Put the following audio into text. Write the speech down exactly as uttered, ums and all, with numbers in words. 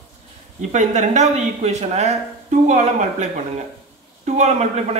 இப்போ இந்த ரெண்டாவது ஈக்குவேஷனை டூவால் மல்டிப்ளை பண்ணுங்க. டூவால் மல்டிப்ளை பண்ண.